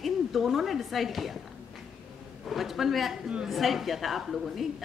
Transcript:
इन दोनों ने डिसाइड किया था बचपन में, डिसाइड किया था आप लोगों ने।